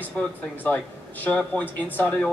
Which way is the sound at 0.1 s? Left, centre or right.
Centre.